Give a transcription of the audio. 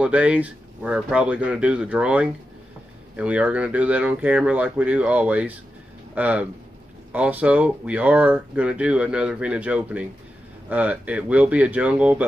Of days, we're probably going to do the drawing, and we are going to do that on camera like we do always. Also, we are going to do another vintage opening. It will be a jungle, but